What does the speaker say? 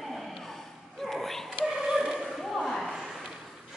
Good boy.